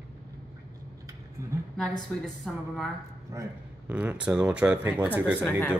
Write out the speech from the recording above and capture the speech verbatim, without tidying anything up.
Mm-hmm. Not as sweet as some of them are. Right. Mm-hmm. So then we'll try the pink one too, because I need to.